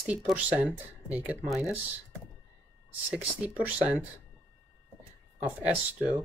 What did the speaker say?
60%, make it minus 60% of S2.